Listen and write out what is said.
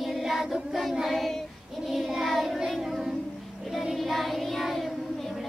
ഇനിയില്ല ദുഃഖങ്ങൾ, ഇനിയില്ല ഇരുളെങ്ങും, ഇടറില്ല ഇനിയാരും.